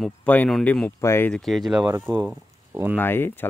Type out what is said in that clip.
30 నుండి 35 కేజీల వరకు ఉన్నాయి. చాలా.